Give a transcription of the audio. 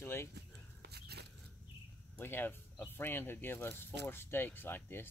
We have a friend who gave us 4 stakes like this.